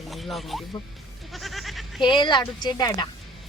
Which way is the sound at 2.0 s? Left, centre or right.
Centre.